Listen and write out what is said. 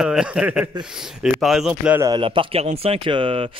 Et par exemple, là, la PAR 45,